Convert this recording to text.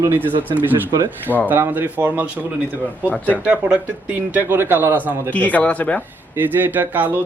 নিতে চাচ্ছেন বিশেষ করে, তারা আমাদের এই ফর্মাল শুগুলো নিতে পারেন। প্রত্যেকটা প্রোডাক্টে তিনটা করে কালার আছে আমাদের। কি কি কালার আছে ভাইয়া? এই যে এটা কালো।